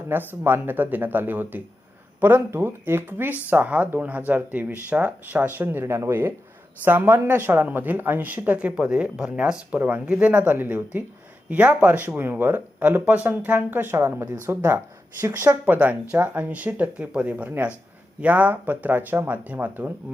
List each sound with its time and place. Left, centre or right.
0.1 s speech: right
15.6 s speech: right